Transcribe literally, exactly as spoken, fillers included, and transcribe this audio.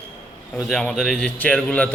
ওই যে আমাদের এই যে চেয়ারগুলো।